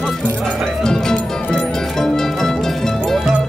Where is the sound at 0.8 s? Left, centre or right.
Centre.